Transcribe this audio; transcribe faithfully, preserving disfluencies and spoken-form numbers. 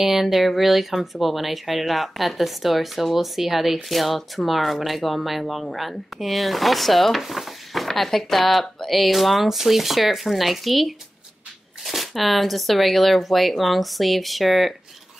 And they're really comfortable when I tried it out at the store, so we'll see how they feel tomorrow when I go on my long run. And also, I picked up a long sleeve shirt from Nike. Um, just a regular white long sleeve shirt.